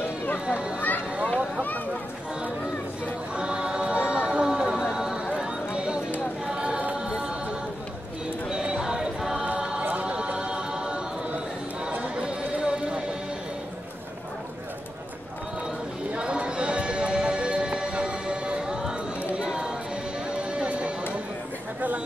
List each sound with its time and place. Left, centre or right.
0.0 s a sound: left
0.5 s a sound: centre
0.7 s a sound: left
3.3 s music: centre
4.9 s clip-clop: centre
6.4 s choir: centre
7.1 s music: centre
8.5 s music: centre
9.6 s choir: centre
10.0 s music: centre
12.2 s run: right
16.1 s music: right